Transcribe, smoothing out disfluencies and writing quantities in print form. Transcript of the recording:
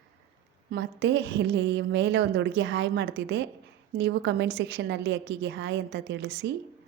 ಮತ್ತು ಇಲ್ಲಿ ಮೇಲೆ ಒಂದು ಹುಡುಗಿ ಹಾಯ್ ಮಾಡ್ತಿದೆ. ನೀವು ಕಮೆಂಟ್ ಸೆಕ್ಷನ್ನಲ್ಲಿ ಅಕ್ಕಿಗೆ ಹಾಯ್ ಅಂತ ತಿಳಿಸಿ.